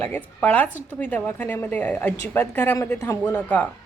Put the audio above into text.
लगेच पळाच तुम्ही दवाखान्यामध्ये, अजिबात घरामध्ये थांबू नका.